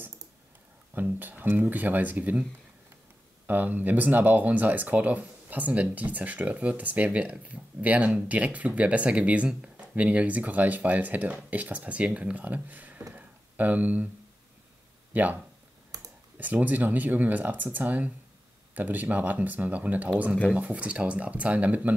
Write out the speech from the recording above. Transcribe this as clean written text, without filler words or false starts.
Und haben möglicherweise Gewinn. Wir müssen aber auch unser Escort aufpassen, wenn die zerstört wird. Das wär ein Direktflug wäre besser gewesen, weniger risikoreich, weil es hätte echt was passieren können gerade. Ja, es lohnt sich noch nicht, irgendwas abzuzahlen. Da würde ich immer warten, bis man bei 100.000 und dann mal 50.000 abzahlen, damit man